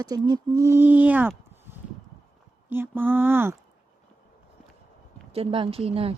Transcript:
จะเงียบเงียบ เงียบมาก จนบางทีนา